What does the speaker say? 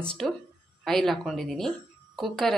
ಅಷ್ಟು ಆಯಿಲ್ ಹಾಕ್ಕೊಂಡಿದ್ದೀನಿ. ಕುಕ್ಕರ್.